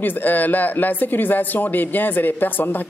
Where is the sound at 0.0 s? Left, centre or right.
Left.